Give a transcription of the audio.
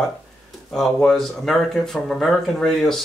Was American from American Radio.